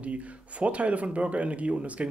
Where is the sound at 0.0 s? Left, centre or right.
Right.